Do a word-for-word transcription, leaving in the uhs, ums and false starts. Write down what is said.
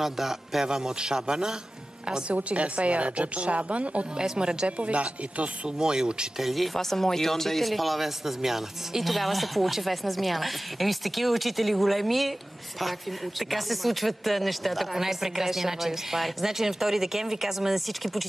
Da pevam od Šabana. Аз се учих да пея от Шабан, от Есма Реджепович. Да, и то su moji učitelji. Това са моите I onda je учители. Ispala Vesna Zmijanac. И тогава се получи Весна Змиянац. Еми с такива учители големи, така се случват нещата да, по най-прекрасния начин. Значи на втори декември казваме на всички почитатели.